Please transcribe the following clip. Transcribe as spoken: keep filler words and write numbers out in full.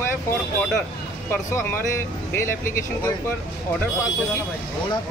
है for order. परसों हमारे बेल एप्लीकेशन के ऊपर ऑर्डर पास होगी।